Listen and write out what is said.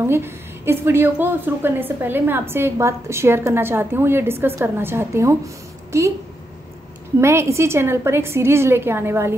इस वीडियो को शुरू करने से पहले मैं आपसे एक बात शेयर करना चाहती हूँ, ये डिस्कस करना चाहती हूँ कि मैं इसी चैनल पर एक सीरीज़ लेके आने वाली।